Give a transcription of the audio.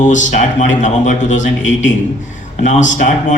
Start ಮಾಡಿದ November 2018 ನಾವು start.